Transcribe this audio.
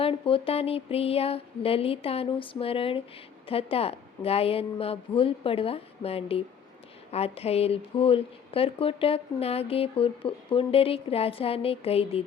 પણ પોતાની પ્રિયા લલિતાનું સ્મરણ થતાં ગાયનમાં ભૂલ પડવા માંડી. આ થયેલ ભૂલ કર્કોટક નાગે પુંડરીક રાજાને કહી દીધી.